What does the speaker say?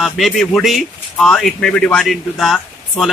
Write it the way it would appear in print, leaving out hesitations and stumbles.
May be woody or it may be divided into the